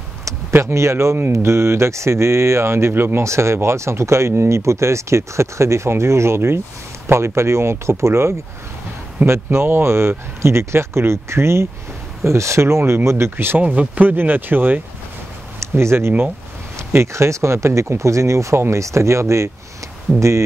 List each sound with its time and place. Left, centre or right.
0.5 s speech: right
3.3 s speech: right
13.6 s speech: right
15.6 s speech: right